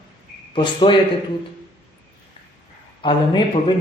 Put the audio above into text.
постояти тут. Але ми повинні.